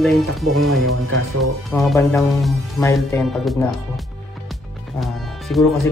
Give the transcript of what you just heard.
Yung takbo ko ngayon, kaso mga bandang mile 10, pagod na ako. Siguro kasi.